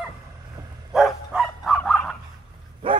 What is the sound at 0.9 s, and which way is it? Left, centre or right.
Bow-wow, centre.